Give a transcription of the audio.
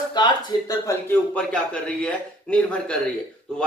काट क्षेत्रफल के ऊपर क्या कर रही है, निर्भर कर रही है। तो।